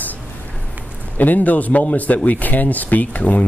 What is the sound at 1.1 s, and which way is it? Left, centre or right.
A man's voice, left.